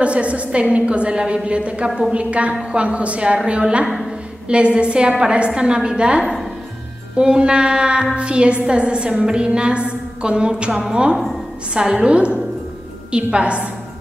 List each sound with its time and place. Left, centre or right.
0.0 s a woman's voice: right